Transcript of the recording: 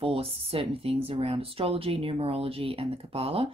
certain things around astrology, numerology, and the Qabalah.